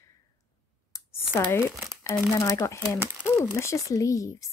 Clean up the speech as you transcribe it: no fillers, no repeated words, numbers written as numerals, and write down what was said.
So, and then I got him, oh, luscious leaves.